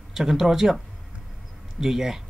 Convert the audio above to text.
ចុច control ជៀបយូ yes។